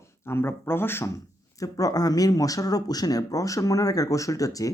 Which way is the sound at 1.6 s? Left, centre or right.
Left.